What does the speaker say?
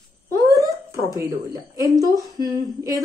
ഒരു പ്രൊഫൈലും ഇല്ല. ഏതോ.